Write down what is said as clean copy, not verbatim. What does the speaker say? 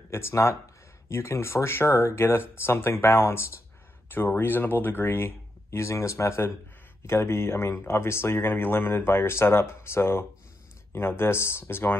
It's not, you can for sure get something balanced to a reasonable degree using this method. You gotta be, I mean, obviously you're gonna be limited by your setup. So, you know, this is going